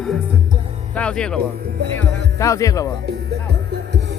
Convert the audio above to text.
เศร้าเสียกหรอบ่ เศร้าเสียกหรอบ่